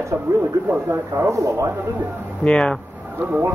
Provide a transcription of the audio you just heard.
Some really good ones down at Kyabirwa later, didn't you? Yeah. Remember one?